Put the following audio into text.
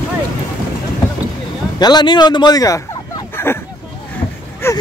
எல்லாம் நீங்களும் வந்து மோதுங்க.